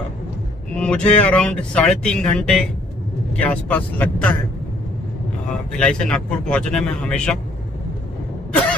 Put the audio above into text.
मुझे अराउंड 3.5 घंटे के आसपास लगता है भिलाई से नागपुर पहुंचने में हमेशा।